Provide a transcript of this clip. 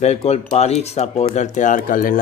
बिल्कुल बारीक सा पाउडर तैयार कर लेना।